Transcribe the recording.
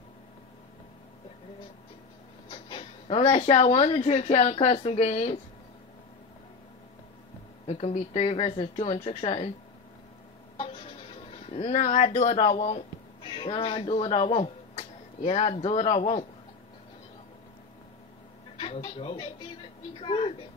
Unless y'all want to trick shot in custom games. It can be 3 versus 2 in trick shotting. No, I do what I want. No, I do what I want. Yeah, I do what I want. Let's go.